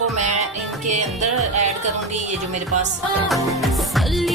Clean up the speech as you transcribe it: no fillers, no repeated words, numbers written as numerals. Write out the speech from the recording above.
मैं इनके अंदर ऐड करूंगी ये जो मेरे पास।